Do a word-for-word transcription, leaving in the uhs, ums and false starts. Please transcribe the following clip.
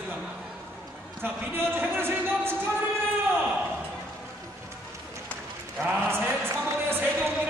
자, 미니언즈 행운의 주인공 축하드립니다. 야, 삼월의 세 경기를.